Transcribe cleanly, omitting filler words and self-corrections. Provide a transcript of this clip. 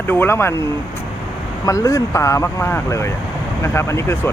ดูแล้วมันลื่นตามากๆเลยนะครับ อันนี้คือส่วน